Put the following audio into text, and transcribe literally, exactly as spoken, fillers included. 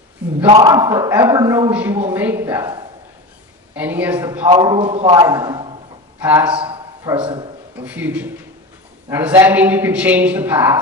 God forever knows you will make them, and He has the power to apply them, past, present, or future. Now, does that mean you can change the past?